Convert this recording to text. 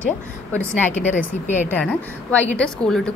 ഒരു സ്നാക്കിന്റെ റെസിപ്പി ആയിട്ടാണ്. വൈകിട്ട് സ്കൂളിലോട്ട്.